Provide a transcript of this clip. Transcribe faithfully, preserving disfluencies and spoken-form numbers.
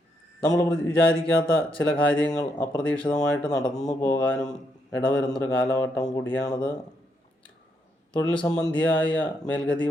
നമ്മൾ വിചാരിക്കാത്ത ചില കാര്യങ്ങൾ അപ്രതീക്ഷിതമായിട്ട് നടന്നു പോകാനും ഇടവരുന്നൊരു കാലഘട്ടം കൂടിയാണത്. തൊഴിൽ സംബന്ധിയായ മേൽഗതി.